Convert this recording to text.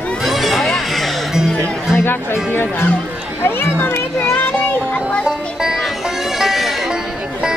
Oh yeah. My gosh, I hear them. I hear them, Adriana. I love.